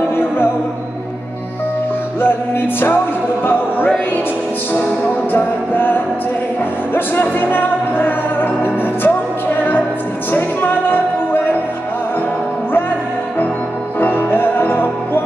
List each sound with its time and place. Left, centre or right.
2.2 s music: left
5.3 s music: left
10.3 s music: left
13.9 s music: left